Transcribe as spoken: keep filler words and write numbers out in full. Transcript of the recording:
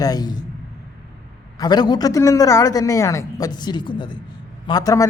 അവരെ കൂട്ടത്തിൽ നിന്നൊരാൾ തന്നെയാണ് വധിച്ചിരിക്കുന്നത്. മാത്രമല്ല.